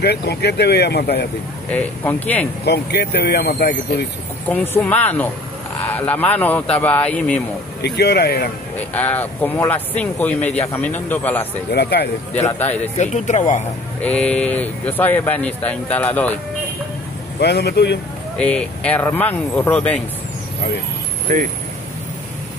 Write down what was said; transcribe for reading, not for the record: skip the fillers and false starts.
¿Con qué te veía matar a ti? ¿Con quién? ¿Con qué te veía matar que tú dices? Con su mano. La mano estaba ahí mismo. ¿Y qué hora eran? Como las 5:30, caminando para las 6. ¿De la tarde? De la tarde, sí. ¿Qué tú trabajas? Yo soy ebanista, instalador. ¿Cuál es el nombre tuyo? Herman Robens. Está bien. Sí.